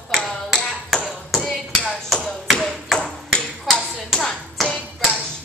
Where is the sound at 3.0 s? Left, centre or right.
Left.